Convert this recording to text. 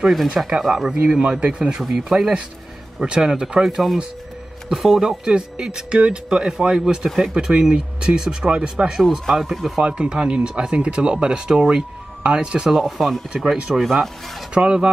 Then check out that review in my Big Finish review playlist, Return of the Krotons. The Four Doctors, it's good, but if I was to pick between the two subscriber specials, I would pick the Five Companions. I think it's a lot better story, and it's just a lot of fun. It's a great story, that. Trial of